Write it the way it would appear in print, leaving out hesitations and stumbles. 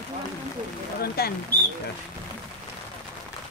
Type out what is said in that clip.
Turunkan. Ya.